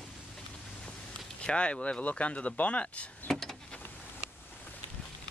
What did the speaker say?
Okay, we'll have a look under the bonnet.